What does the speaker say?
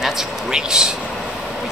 That's race.